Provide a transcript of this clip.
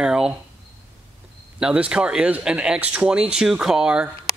Now this car is an X22 car.